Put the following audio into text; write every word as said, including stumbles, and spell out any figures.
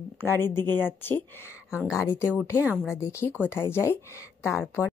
গাড়ির দিকে যাচ্ছি। গাড়িতে উঠে আমরা দেখি কোথায় যাই। তারপর।